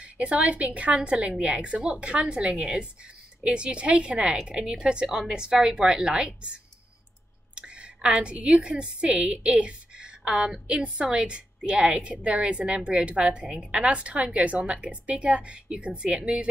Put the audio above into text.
is I've been candling the eggs. And what candling is, is you take an egg and you put it on this very bright light, and you can see if inside the egg there is an embryo developing. And as time goes on, that gets bigger, you can see it moving.